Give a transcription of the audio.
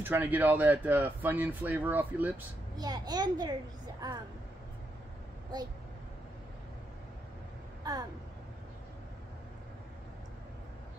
Trying to get all that Funyun flavor off your lips? Yeah, and there's,